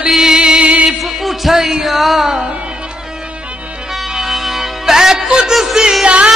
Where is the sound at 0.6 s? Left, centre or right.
Right.